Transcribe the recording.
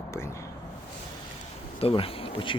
Пень. Добре, почистимо.